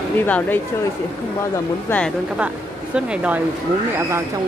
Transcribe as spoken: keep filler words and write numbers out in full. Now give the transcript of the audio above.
Đi vào đây chơi sẽ không bao giờ muốn về luôn các bạn. Suốt ngày đòi bố mẹ vào trong.